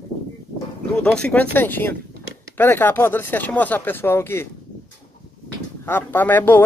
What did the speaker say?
Dudão 50 centímetros. Pera aí, cara, pô, dá licença, deixa eu mostrar pro pessoal aqui. Rapaz, mas é boa.